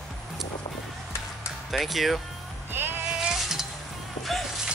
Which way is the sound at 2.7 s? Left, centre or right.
Right.